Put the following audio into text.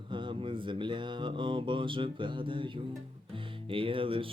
Ногами земля, о Боже, падаю, я лише.